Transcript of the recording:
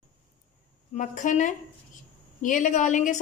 मक्खन है, ये लगा लेंगे।